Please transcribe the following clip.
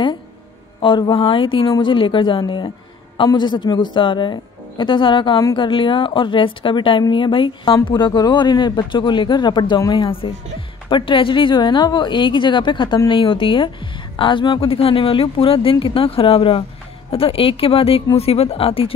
और वहाँ ये तीनों मुझे लेकर जाने हैं। अब मुझे सच में गुस्सा आ रहा है, इतना सारा काम कर लिया और रेस्ट का भी टाइम नहीं है भाई, काम पूरा करो और इन बच्चों को लेकर रपट जाऊँ मैं यहाँ से। पर ट्रेजेडी जो है ना वो एक ही जगह पे ख़त्म नहीं होती है। आज मैं आपको दिखाने वाली हूँ पूरा दिन कितना ख़राब रहा, मतलब एक के बाद एक मुसीबत आती।